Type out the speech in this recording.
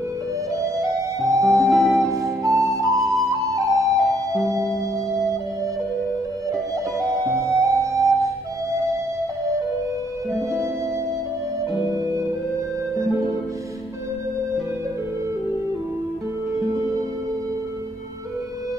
(no speech)